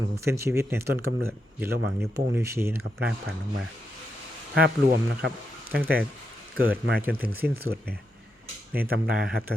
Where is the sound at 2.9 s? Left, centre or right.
Centre.